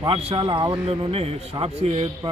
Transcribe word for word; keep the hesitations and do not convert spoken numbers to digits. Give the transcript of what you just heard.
పాఠశాల ఆవరణలోనే షాప్స్ ఏర్పాటు.